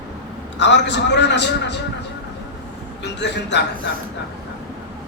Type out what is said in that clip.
আমার কাছে কোরআন আছে, কিন্তু দেখেন তা না।